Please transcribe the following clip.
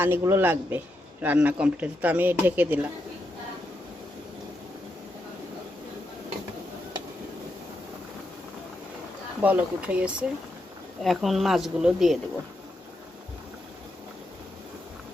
পানিগুলো লাগবে রান্না কমপ্লিট। তো আমি ঢেকে দিলাম। বলক উঠে গেছে, এখন মাছগুলো দিয়ে দেব।